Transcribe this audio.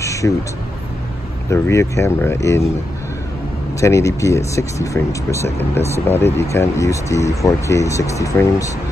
Shoot the rear camera in 1080p at 60 frames per second. That's about it. You can't use the 4K 60 frames.